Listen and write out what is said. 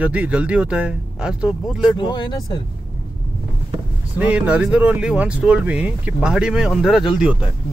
जल्दी जल्दी होता है, आज तो बहुत लेट हुआ। है ना सर। नहीं, Narinder only once told me कि पहाड़ी में अंधेरा जल्दी होता है।